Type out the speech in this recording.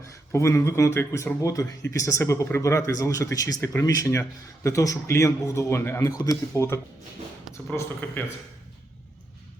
Повинен виконати якусь роботу і після себе поприбирати і залишити чисте приміщення для того, щоб клієнт був довольний, а не ходити по отаку. Це просто капець.